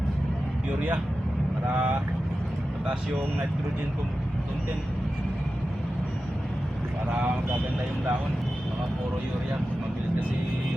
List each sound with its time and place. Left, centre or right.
1.6 s speech: right